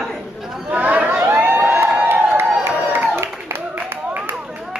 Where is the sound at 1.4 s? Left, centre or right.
Right.